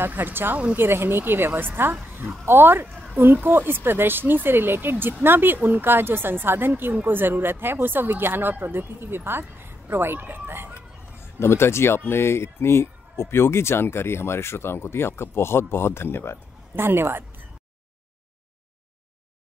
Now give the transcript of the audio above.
खर्चा, उनके रहने की व्यवस्था और उनको इस प्रदर्शनी से रिलेटेड जितना भी उनका जो संसाधन की उनको ज़रूरत है वो सब विज्ञान और प्रौद्योगिकी विभाग प्रोवाइड करता है। नमिता जी, आपने इतनी उपयोगी जानकारी हमारे श्रोताओं को दी, आपका बहुत बहुत धन्यवाद। धन्यवाद।